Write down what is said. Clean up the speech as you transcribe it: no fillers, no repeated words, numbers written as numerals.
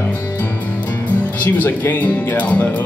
She was a game gal, though.